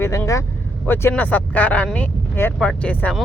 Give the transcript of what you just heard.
విధంగా ఓ చిన్న సత్కారాన్ని ఏర్పాటు చేశాము.